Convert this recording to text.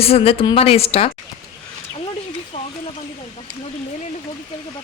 ಅಂದರೆ ತುಂಬಾ ಇಷ್ಟ. ಅಲ್ಲಿ ನೋಡಿ, ಹೇಗೆ ಫಾಗ್ ಎಲ್ಲ ಬಂದಿದೆ ಅಲ್ವಾ? ನೋಡಿ, ಮೇಲೆ ಹೋಗಿ ಕೆಳಗೆ.